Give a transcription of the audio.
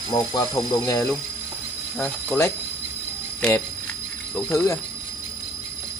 Một thùng đồ nghề luôn ha, collect kẹp đủ thứ.